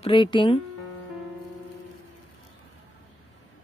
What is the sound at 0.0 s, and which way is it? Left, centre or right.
Speech, centre.